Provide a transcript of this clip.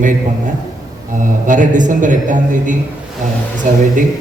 Invite பண்ணேன். வர December 8ஆம் தேதி is our wedding.